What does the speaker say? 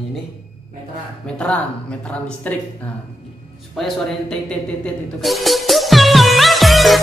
Ini meteran listrik. Nah, supaya suaranya t t t t itu kan.